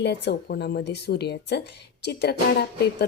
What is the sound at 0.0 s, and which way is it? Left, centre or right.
A woman's voice, left.